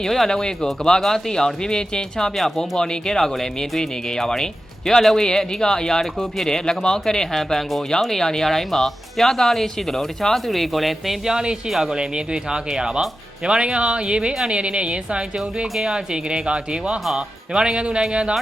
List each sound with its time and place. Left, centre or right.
0.0 s speech: centre
11.9 s speech: centre
15.7 s speech: centre
16.3 s speech: centre